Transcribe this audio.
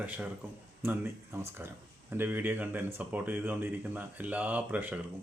പ്രേക്ഷകർക്കും നന്ദി, നമസ്കാരം. എന്റെ വീഡിയോ കണ്ട് എന്നെ സപ്പോർട്ട് ചെയ്തുകൊണ്ടിരിക്കുന്ന എല്ലാ പ്രേക്ഷകർക്കും.